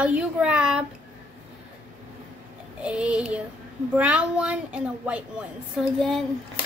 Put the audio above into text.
You grab a brown one and a white one. So then